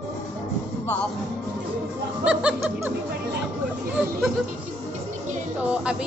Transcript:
वाह। तो अभी।